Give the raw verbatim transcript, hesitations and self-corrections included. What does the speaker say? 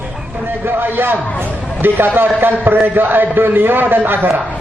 Perniagaan yang dikatakan perniagaan dunia dan akhirat.